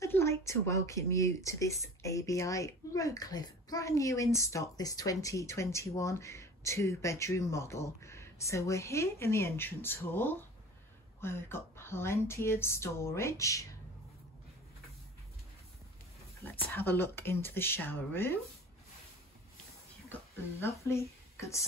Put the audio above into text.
I'd like to welcome you to this ABI Roecliffe, brand new in stock, this 2021 two-bedroom model. So we're here in the entrance hall where we've got plenty of storage. Let's have a look into the shower room. You've got lovely good